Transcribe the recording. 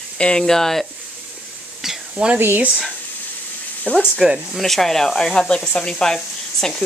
And got one of these. It looks good. I'm going to try it out. I had like a 75-cent